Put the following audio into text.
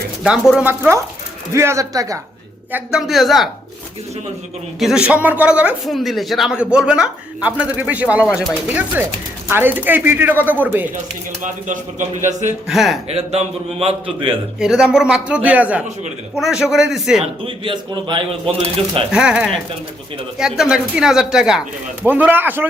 দাম পড়বে মাত্র 2000 টাকা, একদম 2000। কিছু সম্মান শুধু করবো। কিছু সম্মান করা যাবে ফোন দিলে, সেটা আমাকে বলবে না, আপনাদেরকে বেশি ভালোবাসে ভাই, ঠিক আছে? আর এই বিউটিটা কত পড়বে? এটা সিঙ্গেল মাদি 10 ফুট কমপ্লিট আছে। হ্যাঁ। এটার দাম পড়বে মাত্র 2000। এটার দাম পড়বে মাত্র 2000। 1500 করে দিলাম। 1500 করে দিচ্ছেন। আর দুই পেঁয়াজ কোনো ভাই বন্ধু নিতে চায়, হ্যাঁ হ্যাঁ একদম থাকবে 3000। একদম থাকবে 3000 টাকা। বন্ধুরা আসলে।